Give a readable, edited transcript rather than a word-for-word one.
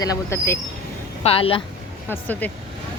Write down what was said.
त्याला बोलतात ते पाला असतो ते.